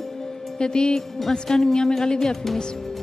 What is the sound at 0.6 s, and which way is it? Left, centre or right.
Speech, left.